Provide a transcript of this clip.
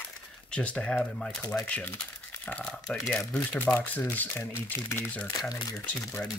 just to have in my collection. But yeah, booster boxes and ETBs are kind of your two bread and